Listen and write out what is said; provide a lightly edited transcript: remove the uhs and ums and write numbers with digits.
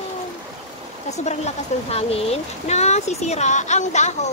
Sa sobrang lakas ng hangin, nasisira ang dahon.